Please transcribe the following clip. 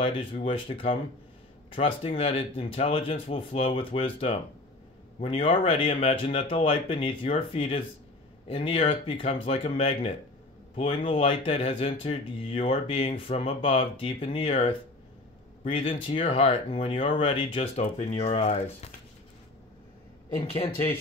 Light as we wish to come, trusting that its intelligence will flow with wisdom. When you are ready, imagine that the light beneath your feet is in the earth becomes like a magnet, pulling the light that has entered your being from above, deep in the earth. Breathe into your heart, and when you are ready, just open your eyes. Incantation.